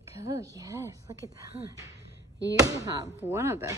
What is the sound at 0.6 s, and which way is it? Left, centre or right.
Speech, centre.